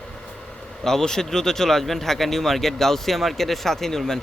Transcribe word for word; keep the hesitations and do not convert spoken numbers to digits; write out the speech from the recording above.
অবশ্যই দ্রুত চলে আসবেন ঢাকা নিউ মার্কেট, গাউসিয়া মার্কেটের সাথেই নূর।